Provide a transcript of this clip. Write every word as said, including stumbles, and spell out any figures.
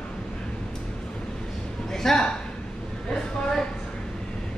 Isa! Yes, pare.